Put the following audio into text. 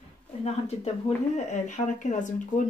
هنا هم تنتبهوا لها، الحركة لازم تكون.